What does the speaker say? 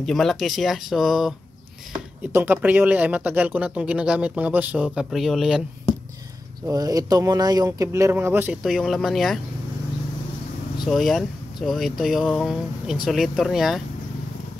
Medyo malaki siya. So itong Capriole ay matagal ko na itong ginagamit mga boss. So Capriole yan. So ito muna yung Kevler mga boss. Ito yung laman niya. So yan. So ito yung insulator niya.